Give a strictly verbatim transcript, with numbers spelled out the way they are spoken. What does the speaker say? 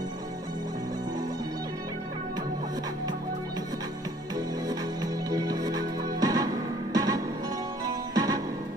(no speech)